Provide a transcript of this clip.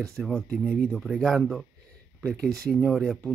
Diverse volte i miei video pregando perché il Signore appunto.